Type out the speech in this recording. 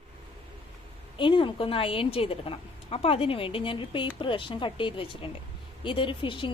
ഇനി നമുക്കൊന്ന് അയൺ ചെയ്തെടുക്കണം. അപ്പോൾ അതിനു വേണ്ടി ഞാനൊരു പേപ്പർ കഷ്ണം കട്ട് ചെയ്ത് വെച്ചിട്ടുണ്ട്. ഇതൊരു ഫിഷിംഗ്